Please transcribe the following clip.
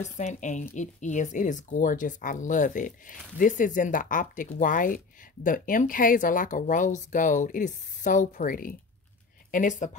And it is gorgeous. I love it. This is in the optic white. The MKs are like a rose gold. It is so pretty. And it's the